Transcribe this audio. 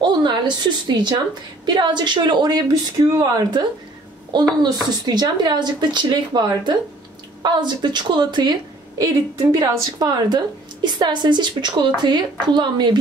Onlarla süsleyeceğim. Birazcık şöyle oraya bisküvi vardı. Onunla süsleyeceğim. Birazcık da çilek vardı. Azıcık da çikolatayı erittim. Birazcık vardı. İsterseniz hiç bu çikolatayı kullanmayabilirsiniz.